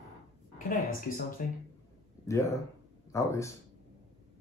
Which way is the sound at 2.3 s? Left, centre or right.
Centre.